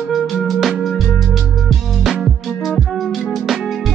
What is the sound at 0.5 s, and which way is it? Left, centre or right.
Music, centre.